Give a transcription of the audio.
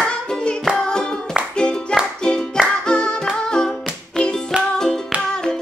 Mágicos que ya llegaron y son para.